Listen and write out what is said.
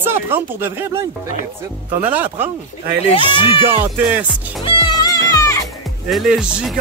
Ça à prendre pour de vrai, Blaine? T'en as l'air à prendre. Elle est gigantesque. Elle est gigantesque.